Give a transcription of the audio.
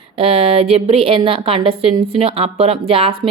ജബ്രി എന്ന കണ്ടസ്റ്റൻസിനും അപ്പുറം ജാസ്മിൻ.